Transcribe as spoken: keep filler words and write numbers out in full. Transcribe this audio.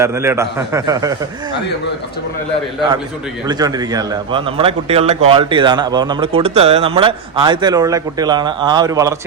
അല്ലേ ചേട്ടാ? അറിയാം, നമ്മള് കസ്റ്റമറിനെ എല്ലാവരും എല്ലാവരും വിളിച്ചോണ്ടിരിക്കുകയാണ്. വിളിച്ചോണ്ടിരിക്കുകയല്ലേ. അപ്പൊ നമ്മുടെ കുട്ടികളുടെ ക്വാളിറ്റി ഇതാണ്. അപ്പോൾ നമ്മൾ കൊടുത്തത്, അതായത് നമ്മുടെ ആദ്യത്തെ ലോഡിലെ കുട്ടികളാണ് ആ ഒരു വളർച്ച.